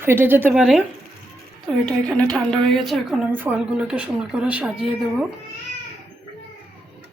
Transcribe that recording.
ফেটে যেতে পারে। তো এটা এখানে ঠান্ডা হয়ে গেছে, এখন আমি ফলগুলোকে সুন্দর করে সাজিয়ে দেবো।